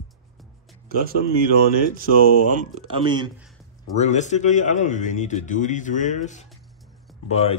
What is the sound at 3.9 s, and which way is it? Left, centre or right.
A man's voice, centre.